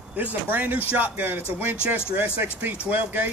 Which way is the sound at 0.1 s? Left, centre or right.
Right.